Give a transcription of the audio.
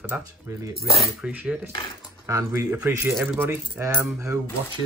For that. Really, really appreciate it. And we appreciate everybody who watches.